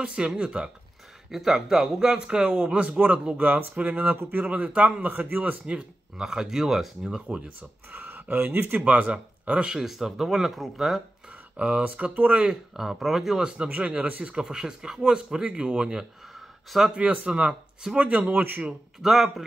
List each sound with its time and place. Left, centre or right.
0.0 s a man's voice: centre
5.7 s speech: right
6.2 s speech: centre
7.2 s speech: right
7.9 s speech: right
8.8 s speech: right
9.8 s speech: centre
11.5 s speech: right
11.8 s a man's voice: right
12.4 s speech: centre
13.4 s speech: centre
13.7 s speech: right
14.2 s a man's voice: centre; by 18.6 s right
18.9 s speech: centre